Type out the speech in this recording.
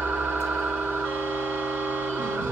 (no speech)